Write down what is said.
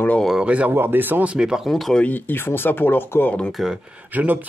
réservoir d'essence, mais par contre, ils font ça pour leur corps. Donc, je